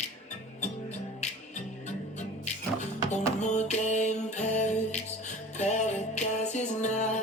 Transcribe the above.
One more day in Paris, paradise is not.